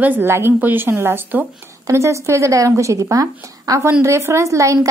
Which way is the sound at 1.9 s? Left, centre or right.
Right.